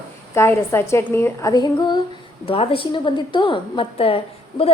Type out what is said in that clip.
ಕಾಯಿ ರಸ, ಚಟ್ನಿ. ಅದು ಹೆಂಗೂ ದ್ವಾದಶಿನೂ ಬಂದಿತ್ತು ಮತ್ತು ಬುಧ.